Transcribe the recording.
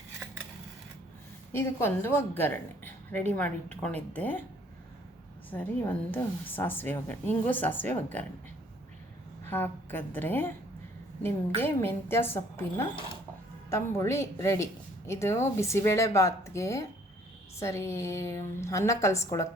ಇದಕ್ಕೊಂದು ಒಗ್ಗರಣೆ ರೆಡಿ ಮಾಡಿ ಇಟ್ಕೊಂಡಿದ್ದೆ. ಸರಿ, ಒಂದು ಸಾಸಿವೆ ಒಗ್ಗರಣೆ, ಇಂಗು ಸಾಸಿವೆ ಒಗ್ಗರಣೆ ಹಾಕಿದ್ರೆ ನಿಮಗೆ ಮೆಂತ್ಯ ಸೊಪ್ಪಿನ ತಂಬುಳಿ ರೆಡಿ. ಇದು ಬಿಸಿಬೇಳೆ ಬಾತ್ಗೆ ಸರಿ, ಅನ್ನ ಕಲಿಸ್ಕೊಳ್ಳೋಕ್ಕೆ.